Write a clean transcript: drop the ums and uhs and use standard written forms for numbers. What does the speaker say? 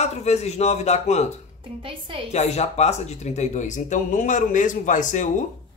4 vezes 9 dá quanto? 36. Que aí já passa de 32. Então o número mesmo vai ser o?